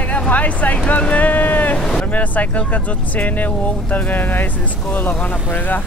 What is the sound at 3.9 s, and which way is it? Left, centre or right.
Speech, left.